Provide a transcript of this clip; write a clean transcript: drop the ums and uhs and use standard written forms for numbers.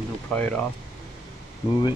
Pry it off, move it.